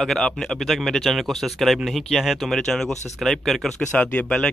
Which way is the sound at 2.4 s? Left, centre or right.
Centre.